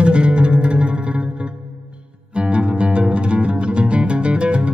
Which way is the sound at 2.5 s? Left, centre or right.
Right.